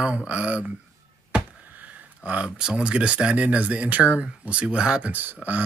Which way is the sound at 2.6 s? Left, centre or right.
Centre.